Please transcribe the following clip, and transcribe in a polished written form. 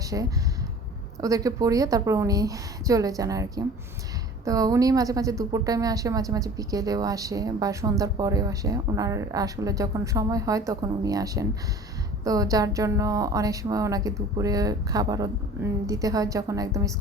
আসে, ওদেরকে পড়িয়ে তারপর উনি চলে যান আর কি। তো উনি মাঝে মাঝে দুপুর টাইমে আসে, মাঝে মাঝে বিকেলেও আসে বা সন্ধ্যার পরেও আসে। ওনার আসলে যখন সময় হয় তখন উনি আসেন। তো যার জন্য অনেক সময় ওনাকে দুপুরে খাবারও দিতে হয় যখন একদম।